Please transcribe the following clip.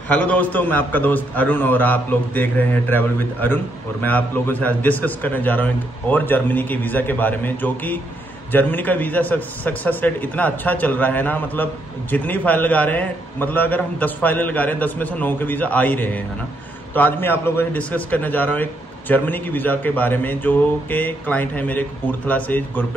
Hello दोस्तों, मैं आपका दोस्त अरुण और आप लोग देख रहे हैं ट्रैवल विद अरुण। और मैं आप लोगों से आज डिस्कस करने जा रहा हूँ एक और जर्मनी के वीज़ा के बारे में, जो कि जर्मनी का visa success rate इतना अच्छा चल रहा है ना, मतलब जितनी फाइल लगा रहे हैं, मतलब अगर हम 10 फाइलें लगा रहे हैं, 10 में से 9 के वीज़ा आ ही रहे हैं, है ना। तो आज मैं आप लोगों से डिस्कस करने जा रहा हूँ एक जर्मनी की वीज़ा के बारे में, जो कि क्लाइंट है मेरे कपूरथला से।